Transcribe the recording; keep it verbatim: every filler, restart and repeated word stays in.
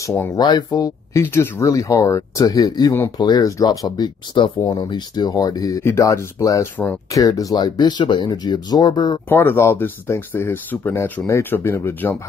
Swung rifle. He's just really hard to hit. Even when Polaris drops a big stuff on him, he's still hard to hit. He dodges blasts from characters like Bishop, an energy absorber. Part of all this is thanks to his supernatural nature of being able to jump.